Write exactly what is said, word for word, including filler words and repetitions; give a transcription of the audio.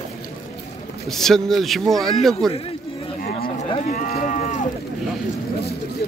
السن الجموع اللي قل.